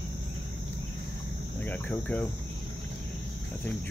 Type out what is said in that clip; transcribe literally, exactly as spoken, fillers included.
I got Coco. I think.